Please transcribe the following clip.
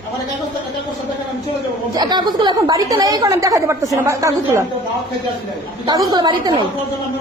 আমার কাগজটা দেখান, আমি চলে যাবো। কাগজগুলো এখন বাড়িতে নাই, এই কারণে আমি দেখাতে পারতেছি না। কাগজগুলো দাওয়াত খাইতে আসি নাই। কাগজগুলো বাড়িতে নেই।